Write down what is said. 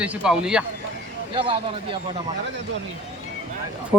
त्याची पाहुणे या या बाजारात या फटाफट.